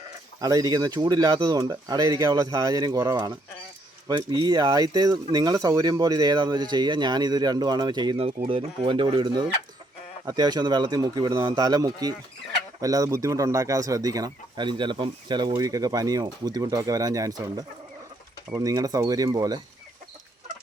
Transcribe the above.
അടയിരിക്കുന്ന ചൂടില്ലാത്തതുകൊണ്ട് അടയിരിക്കാനുള്ള സാഹചര്യം കുറവാണ്. അപ്പോൾ ഈ ആദ്യത്തെ നിങ്ങളുടെ സൗകര്യം പോലെ ഇത് ഏതാണെന്ന് വെച്ചാൽ ചെയ്യുക. ഞാനിത് രണ്ടുമാണ് ചെയ്യുന്നത്. കൂടുതലും പൂവന്റെ കൂടി ഇടുന്നതും അത്യാവശ്യം ഒന്ന് വെള്ളത്തിൽ മുക്കി വിടുന്നതാണ്. തല മുക്കി വല്ലാതെ ബുദ്ധിമുട്ടുണ്ടാക്കാതെ ശ്രദ്ധിക്കണം. കാര്യം ചിലപ്പം ചില കോഴിക്കൊക്കെ പനിയോ ബുദ്ധിമുട്ടോ ഒക്കെ വരാൻ ചാൻസ് ഉണ്ട്. അപ്പം നിങ്ങളുടെ സൗകര്യം പോലെ.